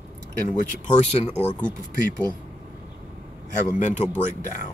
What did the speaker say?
In which a person or a group of people have a mental breakdown.